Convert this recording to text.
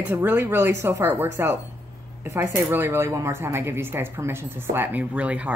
It's a really, really, so far it works out. If I say really, really one more time, I give you guys permission to slap me really hard.